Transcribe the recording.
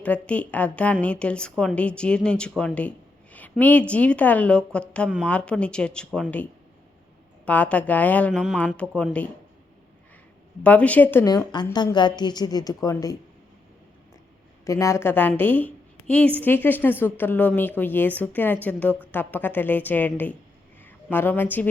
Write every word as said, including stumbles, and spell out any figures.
ప్రతి అర్థాన్ని తెలుసుకోండి, జీర్ణించుకోండి. మీ జీవితాలలో కొత్త మార్పుని చేర్చుకోండి. పాత గాయాలను మాన్పుకోండి. భవిష్యత్తును అందంగా తీర్చిదిద్దుకోండి. విన్నారు కదా అండి, ఈ శ్రీకృష్ణ సూక్తుల్లో మీకు ఏ సూక్తి నచ్చిందో తప్పక తెలియచేయండి. మరో మంచి.